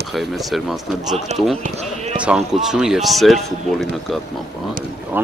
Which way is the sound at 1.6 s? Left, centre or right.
Right.